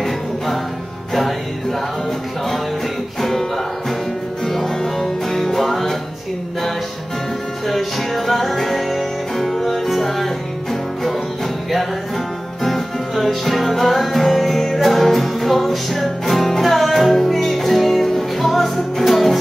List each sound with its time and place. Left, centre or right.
3.2 s music: centre
7.6 s music: centre
13.1 s music: centre